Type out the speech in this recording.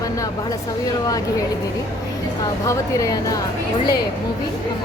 ಬಹಳ ಸವಿವರವಾಗಿ ಹೇಳಿದ್ದೀರಿ. ಭಾವತೀರಯಾನ ಒಳ್ಳೆ ಮೂವಿ.